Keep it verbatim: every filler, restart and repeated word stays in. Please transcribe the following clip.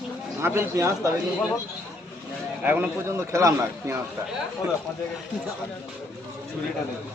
Apple পেঁয়াজ, তবে এখনো পর্যন্ত খেলাম না পেঁয়াজটা।